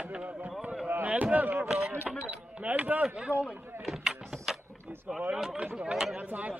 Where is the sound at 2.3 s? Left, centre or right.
Right.